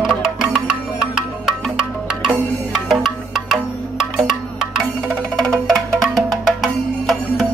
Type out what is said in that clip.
(no speech)